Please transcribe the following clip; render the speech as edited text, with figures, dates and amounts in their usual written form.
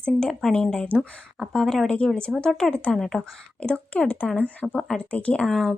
പണിയുണ്ടായിരുന്നു. അപ്പോൾ അവരവിടേക്ക് വിളിച്ചപ്പോൾ തൊട്ടടുത്താണ് കേട്ടോ, ഇതൊക്കെ അടുത്താണ്. അപ്പോൾ അടുത്തേക്ക്.